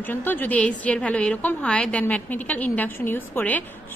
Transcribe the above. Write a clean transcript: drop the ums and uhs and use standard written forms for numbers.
পর্যন্ত যদি H G এর ভ্যালু এরকম হয়, দেন mathematical induction use করে।